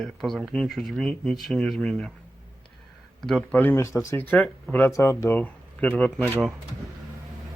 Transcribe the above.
Po zamknięciu drzwi nic się nie zmienia. Gdy odpalimy stacyjkę, wraca do pierwotnego.